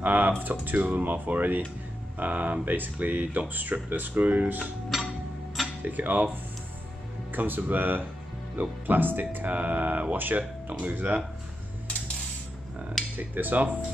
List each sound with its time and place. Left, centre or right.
0.0 s speech: right
4.9 s music: centre
5.8 s speech: right
7.3 s speech: right
13.0 s dishes: centre
13.3 s speech: right